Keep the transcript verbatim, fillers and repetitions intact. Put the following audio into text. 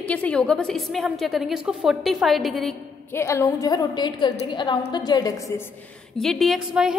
तरीके से ही होगा, बस इसमें हम क्या करेंगे, इसको forty five degree के अलोंग जो है रोटेट कर देंगे around the Z axis. ये D x Y है।